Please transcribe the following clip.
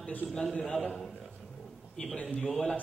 De su plan de data y prendió el